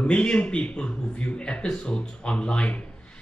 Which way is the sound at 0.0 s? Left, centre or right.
Left.